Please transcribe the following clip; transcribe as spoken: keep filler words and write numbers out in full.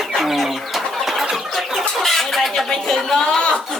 อืม เมื่อไรจะไปถึงเนาะ